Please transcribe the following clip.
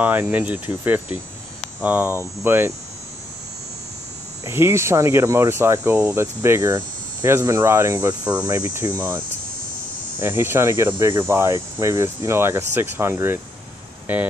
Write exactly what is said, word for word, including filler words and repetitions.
Ninja two fifty. Um, but he's trying to get a motorcycle that's bigger. He hasn't been riding but for maybe two months. And he's trying to get a bigger bike, maybe it's, you know, like a six hundred. And